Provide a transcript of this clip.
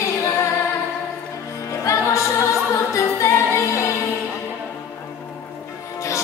Et pas grand-chose pour te faire rire.